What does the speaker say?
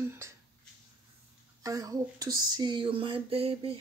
I hope to see you, my baby.